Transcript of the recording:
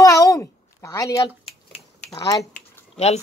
قومي تعالي، يلا تعالي يلا.